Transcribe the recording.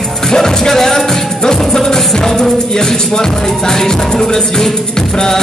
Boa noite, galera. Nós somos a banda Celtron e a gente mora lá na Itália, a gente tá aqui no Brasil pra